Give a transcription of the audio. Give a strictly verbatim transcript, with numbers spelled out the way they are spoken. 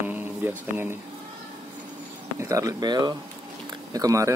Biasanya nih. Ini Scarlet Bell. Ini kemarin.